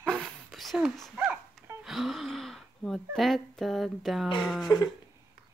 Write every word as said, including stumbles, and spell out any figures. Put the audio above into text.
Пусянся. Вот это да!